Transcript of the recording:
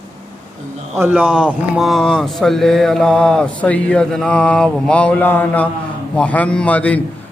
अल्लाहुम्मा सल्ली अला सय्यदना व मौलाना मुहम्मदिन।